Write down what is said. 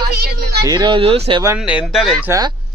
ఈరోజు 7 ఎంత తెలుసా?